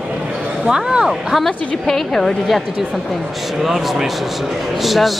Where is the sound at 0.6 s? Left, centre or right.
Centre.